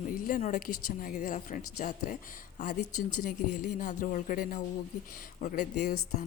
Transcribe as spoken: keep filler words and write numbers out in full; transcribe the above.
ಇಲ್ಲೇ ನೋಡೋಕೆ ಇಷ್ಟು ಚೆನ್ನಾಗಿದೆ ಅಲ್ಲ ಫ್ರೆಂಡ್ಸ್ ಜಾತ್ರೆ ಆದಿಚುಂಚನಗಿರಿಯಲ್ಲಿ. ಇನ್ನು ಅದ್ರ ಒಳಗಡೆ ನಾವು ಹೋಗಿ ಒಳಗಡೆ ದೇವಸ್ಥಾನ.